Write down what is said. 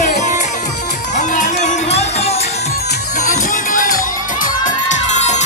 الله عليهم.